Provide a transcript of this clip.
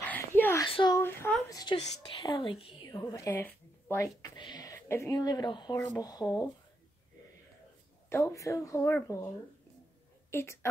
Yeah, so I was just telling you, if you live in a horrible home, don't feel horrible. It's